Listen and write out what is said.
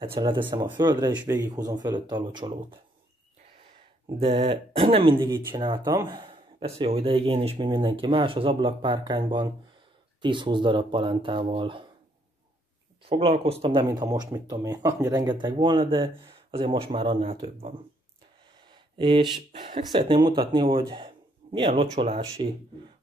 Egyszerűen leteszem a földre, és végighúzom fölötte a locsolót. De nem mindig így csináltam. Persze jó ideig én is, mint mindenki más, az ablakpárkányban 10-20 darab palántával foglalkoztam, nem mintha most, mit tudom én, annyi rengeteg volna, de azért most már annál több van. És meg szeretném mutatni, hogy milyen locsolási